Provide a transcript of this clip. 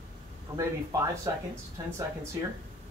For maybe 5 seconds, 10 seconds here.